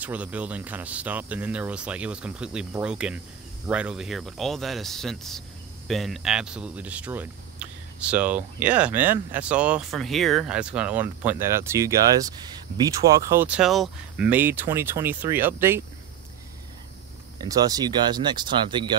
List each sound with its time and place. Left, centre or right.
0.0 s speech: centre
17.4 s speech: centre